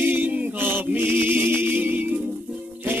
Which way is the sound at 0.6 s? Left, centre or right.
Right.